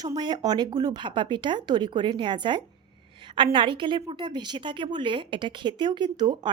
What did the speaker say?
সময়ে অনেকগুলো ভাপা পিঠা তৈরি করে নেওয়া যায়। আর নারিকেলের পুরটা বেশি থাকে বলে এটা খেতেও কিন্তু।